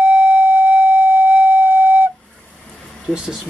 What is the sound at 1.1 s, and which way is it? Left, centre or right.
Flute, right.